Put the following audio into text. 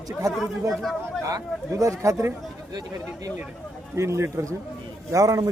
खात्री दुधाची? दुधाची खात्री? दुधाची खरेदी 3 लिटर. 3 लिटरची. गावरान.